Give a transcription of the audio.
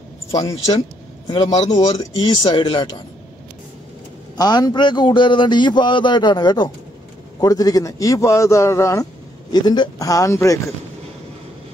Function നിങ്ങൾ മറന്നു പോകരുത്, ഈ സൈഡിലായിട്ടാണ്. ഹാൻഡ് ബ്രേക്ക് കൂട്ടുകാരെ ഈ ഭാഗത്തായിട്ടാണ് കേട്ടോ കൊടുത്തിരിക്കുന്നത്. ഈ ഭാഗത്തായിട്ടാണ് ഇതിന്റെ ഹാൻഡ് ബ്രേക്ക്.